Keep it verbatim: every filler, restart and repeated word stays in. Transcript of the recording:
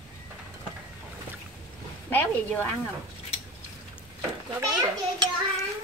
Béo gì vừa ăn rồi. Béo vừa vừa ăn.